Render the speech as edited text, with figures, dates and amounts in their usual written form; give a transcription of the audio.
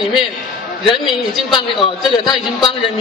里面，人民已经帮这个他已经帮人民。